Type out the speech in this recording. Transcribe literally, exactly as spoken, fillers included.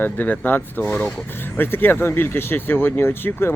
дев'ятнадцятого року. Ось такі автомобільки ще сьогодні очікуємо.